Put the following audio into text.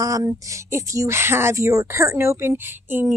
If you have your curtain open in